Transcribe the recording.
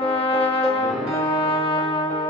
(no speech)